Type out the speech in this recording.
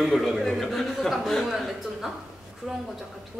걸로 하는 건가? 농도 딱 넘으면 내쫓나? 그런 거 약간.